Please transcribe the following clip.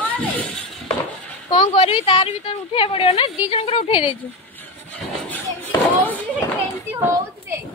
କଣ କରିବି, ତାର ବି ତୋର ଉଠେଇବାକୁ ପଡିବ ନା, ଦି ଜଣଙ୍କର ଉଠେଇ ଦେଇଛୁ। ଏମିତି ହଉଛି, ଏମିତି ହଉଛି।